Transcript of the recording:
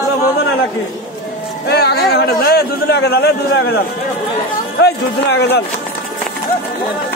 বোঝো না নাকি? এই আগে আগে হাঁটে, দুজনে আগে যান, দুজনে আগে যান, এই দুজনে আগে যান।